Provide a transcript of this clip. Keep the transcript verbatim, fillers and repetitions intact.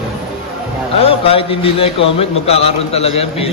Ano, kahit hindi na i-comment, magkakaroon talaga yung feeling.